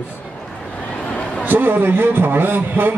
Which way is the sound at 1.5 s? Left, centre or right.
Right.